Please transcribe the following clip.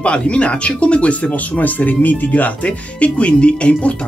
Minacce, come queste possono essere mitigate, e quindi è importante.